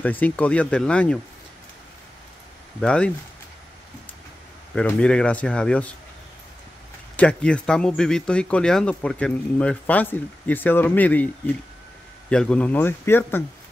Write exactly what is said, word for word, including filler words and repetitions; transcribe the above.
Y cinco días del año. ¿Verdad, Dina? Pero mire, gracias a Dios que aquí estamos vivitos y coleando, porque no es fácil irse a dormir y, y, y algunos no despiertan.